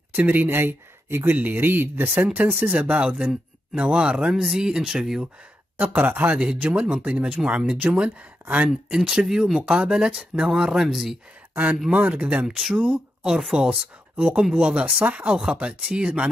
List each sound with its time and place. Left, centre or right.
0.3 s speech: right; by 5.3 s centre
5.8 s speech: right
6.3 s speech: right
7.3 s speech: right
8.9 s speech: centre
9.6 s speech: centre
11.5 s speech: right
13.3 s speech: centre
14.1 s speech: right